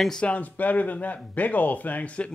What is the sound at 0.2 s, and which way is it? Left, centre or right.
Speech, left.